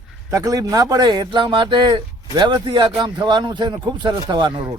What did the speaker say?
તકલીફ ના પડે એટલા માટે વ્યવસ્થિત આ કામ થવાનું છે અને ખૂબ સરસ થવાનો રોડ.